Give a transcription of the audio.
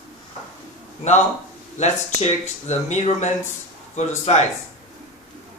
Now, let's check the measurements for the size.